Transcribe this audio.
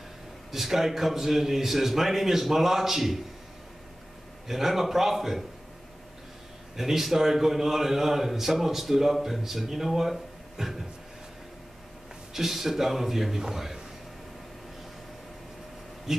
This guy comes in and he says, "My name is Malachi, and I'm a prophet." And he started going on and on, and someone stood up and said, "You know what? Just sit down over here and be quiet. You